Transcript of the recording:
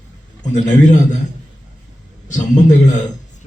ಒಂದು ನವಿರಾದ ಸಂಬಂಧಗಳ.